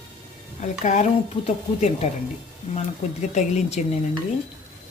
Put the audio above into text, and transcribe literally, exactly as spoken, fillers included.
వాళ్ళు కారం ఉప్పు తక్కువ తింటారండి, మనం కొద్దిగా తగిలించాను నేనండి.